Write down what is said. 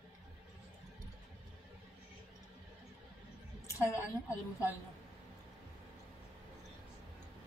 Kaya ano, almusal na.